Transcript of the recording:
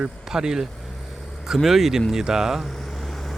8일 금요일입니다.